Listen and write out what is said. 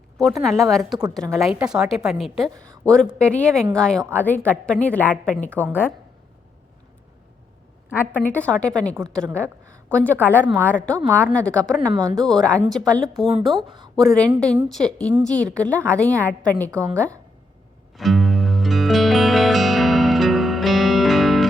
போட்டு நல்லா வறுத்து கொடுத்துருங்க. லைட்டாக சாட்டே பண்ணிவிட்டு ஒரு பெரிய வெங்காயம் அதையும் கட் பண்ணி இதில் ஆட் பண்ணிக்கோங்க. ஆட் பண்ணிவிட்டு சாட்டே பண்ணி கொடுத்துருங்க. கொஞ்சம் கலர் மாறட்டும். மாறினதுக்கப்புறம் நம்ம வந்து ஒரு 5 பல் பூண்டும் ஒரு 2 இன்ச்சு இஞ்சி இருக்குல்ல, அதையும் ஆட் பண்ணிக்கோங்க.